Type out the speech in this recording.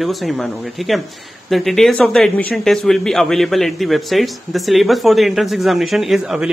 को सही मानोगे, ठीक है। The details of the admission test will be available at the websites. The syllabus for the entrance examination is available.